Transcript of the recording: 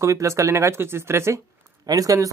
को भी प्लस कर लेना गाइस कुछ इस तरह से। एंड उसके बाद।